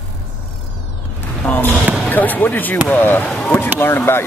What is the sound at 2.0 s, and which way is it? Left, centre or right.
Speech, left.